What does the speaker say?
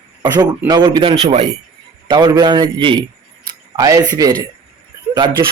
অশোকনগর বিধানসভায় তাপস ব্যানার্জি আইএসএফের রাজ্য।